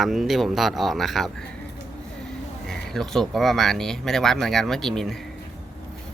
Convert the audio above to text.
ที่ผมถอดออกนะครับ ลูกสูบก็ประมาณนี้ไม่ได้วัดเหมือนกันว่ากี่มิล